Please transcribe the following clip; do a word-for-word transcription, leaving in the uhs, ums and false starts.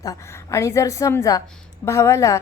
आणि जर समजा भावाला.